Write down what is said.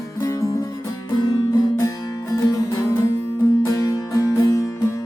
(no speech)